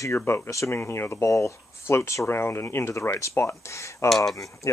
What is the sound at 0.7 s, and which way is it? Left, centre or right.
Speech, left.